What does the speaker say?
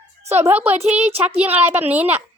ส่วนพวกปืนที่ชักยิงอะไรแบบนี้เนี่ย